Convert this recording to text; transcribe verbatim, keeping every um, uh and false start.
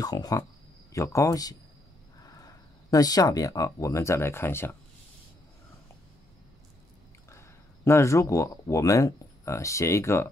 横画要高一些。那下边啊，我们再来看一下。那如果我们呃写一个。